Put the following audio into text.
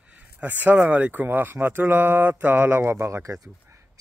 Assalamu alaikum wa rahmatullah ta'ala wa barakatuh.